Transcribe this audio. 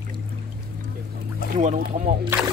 ជួនោះធំ។